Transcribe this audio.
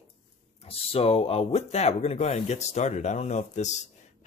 So with that, we're going to go ahead and get started. I don't know if this